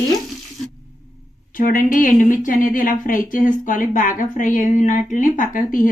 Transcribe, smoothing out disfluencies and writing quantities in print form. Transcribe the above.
చూడండి, ఎండుమిర్చి అనేది ఇలా ఫ్రై చేసేసుకోవాలి. బాగా ఫ్రై అయినట్లని పక్కకు.